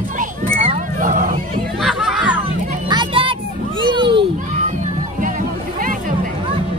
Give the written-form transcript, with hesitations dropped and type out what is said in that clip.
I got these. You gotta hold your bag open.